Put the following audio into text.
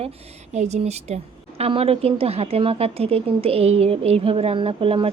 এই জিনিসটা। আমারও কিন্তু হাতে মাখার থেকে কিন্তু এইভাবে রান্না করলে আমার।